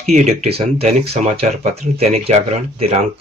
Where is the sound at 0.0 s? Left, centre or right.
Right.